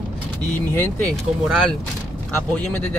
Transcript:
Y mi gente, con moral, apóyenme desde